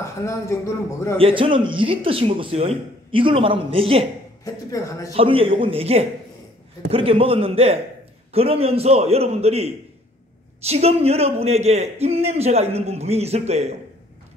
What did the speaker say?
하나 정도는 먹으라. 예, 저는 2리터씩 먹었어요. 이걸로 말하면 4개. 페트병 하나씩. 하루에 요거 4개. 그렇게 먹었는데, 그러면서 여러분들이 지금 여러분에게 입냄새가 있는 분 분명히 있을 거예요.